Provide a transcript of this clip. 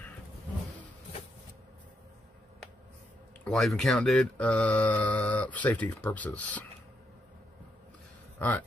Why even counted? For safety purposes. All right.